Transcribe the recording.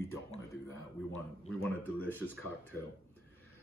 We don't want to do that. We want a delicious cocktail.